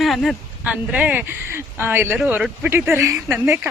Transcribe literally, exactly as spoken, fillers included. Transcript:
ಅನ್ನೋದು ಅಂದರೆ ಎಲ್ಲರೂ ಹೊರಟ್ಬಿಟ್ಟಿದ್ದಾರೆ, ನನ್ನೇ.